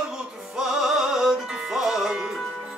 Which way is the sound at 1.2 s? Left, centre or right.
Centre.